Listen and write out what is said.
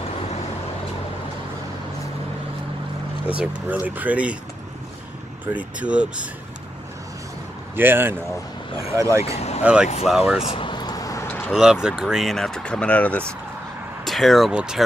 Those are really pretty, pretty tulips. Yeah, I know. I like flowers. I love the green after coming out of this terrible, terrible.